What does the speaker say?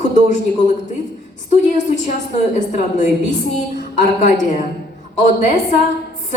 Художній колектив, студія сучасної естрадної пісні «Аркадія». Одеса.